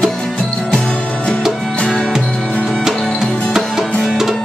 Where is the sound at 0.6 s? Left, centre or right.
Centre.